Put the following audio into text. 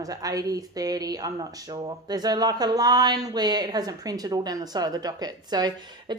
Was it 80, 30? I'm not sure. There's like a line where it hasn't printed all down the side of the docket. So it